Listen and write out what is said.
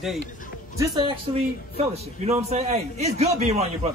Day, just to actually fellowship. You know what I'm saying? Hey, it's good being around your brother.